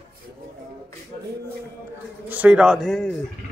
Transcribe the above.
Shri Radhe.